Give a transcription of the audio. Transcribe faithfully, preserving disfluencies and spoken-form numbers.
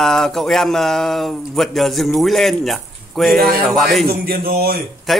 À, cậu em uh, vượt rừng núi lên nhỉ, quê ở Hòa Bình. Dùng tiền rồi. Thấy.